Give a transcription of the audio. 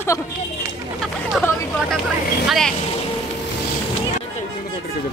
അതെ.